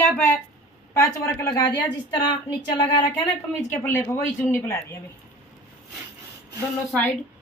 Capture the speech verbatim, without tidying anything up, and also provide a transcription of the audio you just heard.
यहाँ पे patch work लगा दिया, जिस तरह नीचे लगा रखा है ना कमीज के पल्ले पे, वही चुन्नी पे ला दिया भाई दोनों साइड।